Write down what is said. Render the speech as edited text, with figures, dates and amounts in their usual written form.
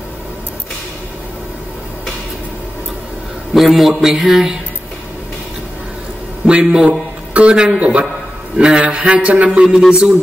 11, 12. 11, cơ năng của vật là 250 mJ.